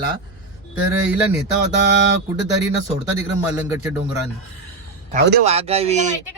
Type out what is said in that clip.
तर हिला नेता होता कुठेतरी ना सोडता तिकडे मलंगगडच्या डोंगरान. खाऊ दे वागावी.